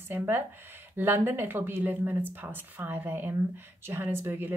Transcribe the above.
December. London, it'll be 11 minutes past 5 a.m. Johannesburg,